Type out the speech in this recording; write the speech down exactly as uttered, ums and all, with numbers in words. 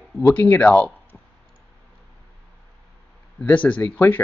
Working it out, this is the equation.